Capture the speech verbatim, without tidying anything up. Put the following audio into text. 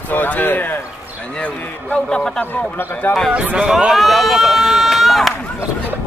Choche. Yenyewe Kama utapata form. Unakataa.